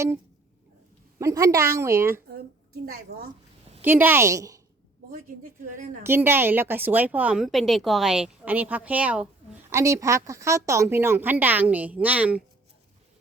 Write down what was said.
มันพันธุ์ด่างแหม เออ กินได้บ่ กินได้ บ่เคยกินจักเทื่อเลยนะ กินได้แล้วก็สวยพร้อม มันเป็นเดกอย อันนี้ผักแพว อันนี้ผักข้าวตองพี่น้อง พันธุ์ด่างนี่ งาม